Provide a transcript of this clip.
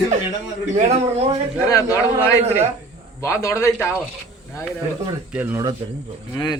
Madam. ಸರ, ದೊಡ್ಡದು ಭಾಳ ಐತ್ರಿ, ಭಾಳ ದೊಡ್ಡದೈತಿ ಅವ. ಎಲ್ಲಿ ನೋಡತ್ತೀರಿ? ಹ್ಞೂ.